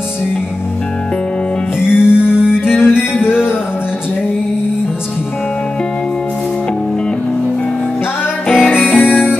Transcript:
See, you deliver the jailer's key. I give you.